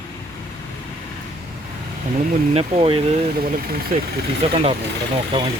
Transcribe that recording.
നമ്മൾ മുന്നേ പോയത് ഇതുപോലെ സെക്യൂരിറ്റീസൊക്കെ ഉണ്ടായിരുന്നു ഇവിടെ നോക്കാൻ വേണ്ടി.